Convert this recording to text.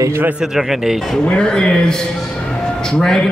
Age, vai ser Dragon Age. The winner is Dragon.